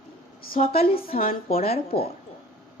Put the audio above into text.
সকালে স্নান করার পর।